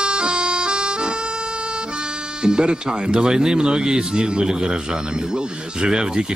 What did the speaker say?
До войны многие из них были горожанами. Живя в диких